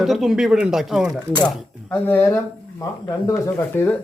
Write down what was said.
തുമ്പി ഇവിടെ ഉണ്ടാക്കി. അത് നേരെ രണ്ട് വശം കട്ട് ചെയ്ത്.